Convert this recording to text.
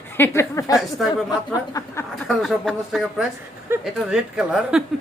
Price থাকবে মাত্র 1850 টাকা প্রাইস। এটা রেড কালার।